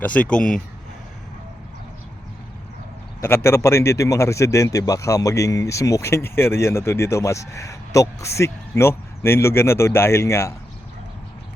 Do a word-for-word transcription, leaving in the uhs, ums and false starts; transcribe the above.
Kasi kung nakatira pa rin dito yung mga residente, baka maging smoking area na to dito, mas toxic, no, na yung lugar na to dahil nga.